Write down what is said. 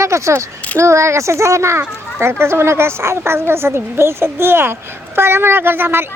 করছস নুয়ার কাছে যায় না, তার কাছে মনে করে 4-5 বছর বেঁচে দিয়ে পরে মনে করছে আমার।